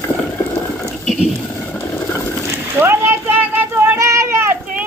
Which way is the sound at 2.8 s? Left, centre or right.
Right.